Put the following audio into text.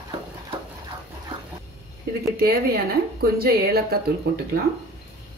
இதுக்கு தேவையான கொஞ்சம் ஏலக்காய் தூள் போட்டுக்கலாம்.